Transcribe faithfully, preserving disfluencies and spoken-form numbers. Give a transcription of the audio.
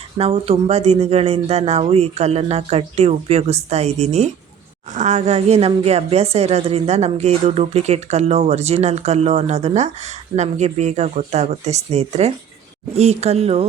ನಾವು ತುಂಬ ದಿನಗಳಿಂದ ನಾವು ಈ ಕಲ್ಲನ್ನು ಕಟ್ಟಿ ಉಪಯೋಗಿಸ್ತಾ ಇದ್ದೀನಿ. ಹಾಗಾಗಿ ನಮಗೆ ಅಭ್ಯಾಸ ಇರೋದ್ರಿಂದ ನಮಗೆ ಇದು ಡೂಪ್ಲಿಕೇಟ್ ಕಲ್ಲೋ ಒರಿಜಿನಲ್ ಕಲ್ಲೋ ಅನ್ನೋದನ್ನು ನಮಗೆ ಬೇಗ ಗೊತ್ತಾಗುತ್ತೆ ಸ್ನೇಹಿತರೆ. ಈ ಕಲ್ಲು.